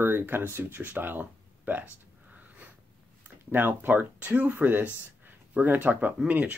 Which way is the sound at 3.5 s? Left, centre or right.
Right.